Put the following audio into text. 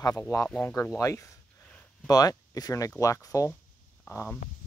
Have a lot longer life. But if you're neglectful,